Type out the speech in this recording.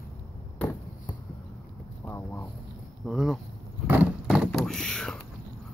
Wow, wow. No, no, no. Oh,